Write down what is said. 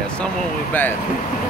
Someone with bad.